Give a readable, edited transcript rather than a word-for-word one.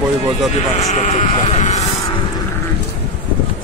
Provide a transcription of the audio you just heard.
Qo'y bozor deb mana shu turibdilar.